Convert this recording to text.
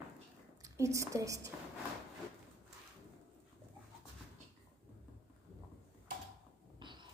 It's tasty.